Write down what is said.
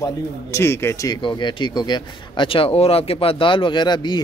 ठीक है, ठीक हो गया, ठीक हो गया। अच्छा, और आपके पास दाल वगैरह भी?